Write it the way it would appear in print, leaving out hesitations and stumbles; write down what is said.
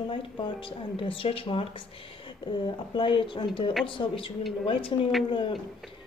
Light parts and stretch marks. Apply it, and also it will whiten your.